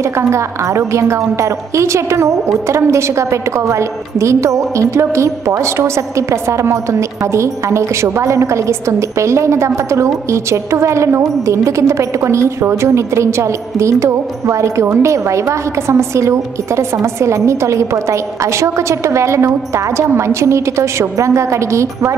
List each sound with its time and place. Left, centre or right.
0.0 s a woman's voice: right